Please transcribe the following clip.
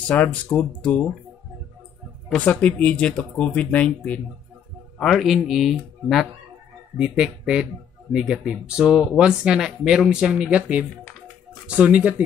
SARS-CoV-2, causative agent of COVID-19, RNA not detected, negative. So once nga na meron siyang negative, so negative.